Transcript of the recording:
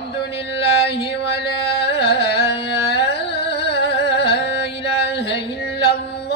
لله ولا إله إلا.